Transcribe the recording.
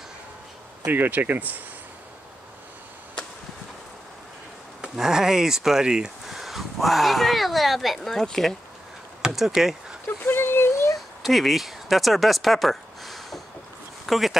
Here you go, chickens. Nice, buddy. Wow. This one a little bit much. Okay. That's okay. To put it in here? TV, that's our best pepper. Go get that.